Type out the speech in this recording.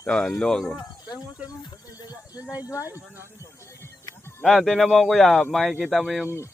Ito, luwag oh. Ah, tingnan mo kuya, makikita mo yung